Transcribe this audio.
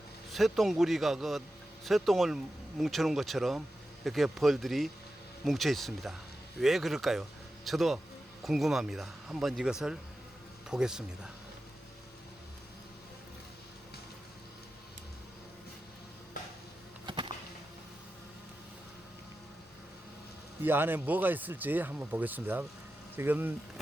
쇠똥구리가 그 쇠똥을 뭉쳐놓은 것처럼 이렇게 벌들이 뭉쳐 있습니다. 왜 그럴까요? 저도 궁금합니다. 한번 이것을 보겠습니다. 이 안에 뭐가 있을지 한번 보겠습니다. 지금.